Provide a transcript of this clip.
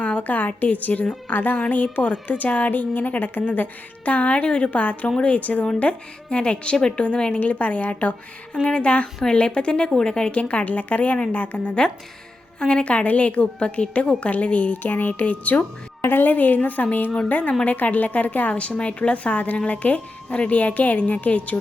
മാവൊക്കെ ആട്ടി വെച്ചിരുന്നു. അതാണ് ഈ പുറത്ത് ചാടി ഇങ്ങനെ കിടക്കുന്നത്. താഴെ ഒരു പാത്രം കൂടി വെച്ചതുകൊണ്ട് ഞാൻ രക്ഷപ്പെട്ടു എന്ന് വേണമെങ്കിൽ പറയാം കേട്ടോ. അങ്ങനെ ഇതാ വെള്ളയപ്പത്തിന്റെ കൂടെ കഴിക്കാൻ കടലക്കറിയാണ് ഉണ്ടാക്കുന്നത്. അങ്ങനെ കടലയൊക്കെ ഉപ്പൊക്കെ ഇട്ട് കുക്കറിൽ വേവിക്കാനായിട്ട് വെച്ചു. കടല വേവുന്ന സമയം കൊണ്ട് നമ്മുടെ കടലക്കറിക്ക് ആവശ്യമായിട്ടുള്ള സാധനങ്ങളൊക്കെ റെഡിയാക്കി അരിഞ്ഞൊക്കെ വെച്ചു.